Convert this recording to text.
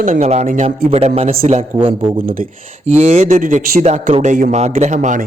ങ്ങളാണ് ഞാൻ ഇവിടെ മനസ്സിലാക്കുവാൻ പോകുന്നത്. ഏതൊരു രക്ഷിതാക്കളുടെയും ആഗ്രഹമാണ്.